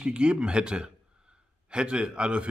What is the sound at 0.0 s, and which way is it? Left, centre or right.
Speech, right.